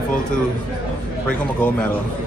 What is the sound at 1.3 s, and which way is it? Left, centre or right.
Speech, centre.